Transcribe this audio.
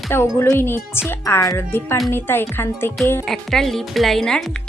তা ওগুলোই নিচ্ছি। আর দীপান্বিতা এখান থেকে একটা লিপ লাইনার।